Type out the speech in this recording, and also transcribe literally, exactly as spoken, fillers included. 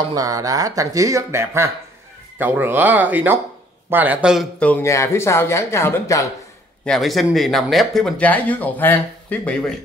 Là đá trang trí rất đẹp ha. Chậu rửa inox ba lẻ tư, tường nhà phía sau dán cao đến trần. Nhà vệ sinh thì nằm nép phía bên trái dưới cầu thang, thiết bị vệ.